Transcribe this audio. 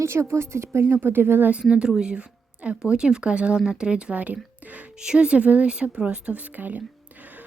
Таємнича постать пильно подивилась на друзів, а потім вказала на три двері, що з'явилися просто в скелі.